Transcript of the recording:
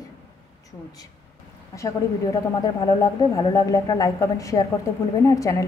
ছুঁচ। আশা করি ভিডিওটা তোমাদের ভালো লাগবে। ভালো লাগলে একটা like, comment, share করতে ভুলবে না। আর চ্যানেল।